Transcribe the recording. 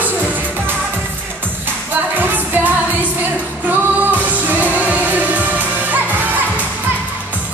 Вокруг тебя весь мир кружит.